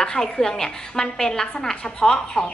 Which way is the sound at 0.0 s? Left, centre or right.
Centre.